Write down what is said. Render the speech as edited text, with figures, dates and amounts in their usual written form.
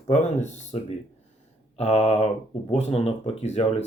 Впевненість в собі. А у Бостона навпаки з'являться.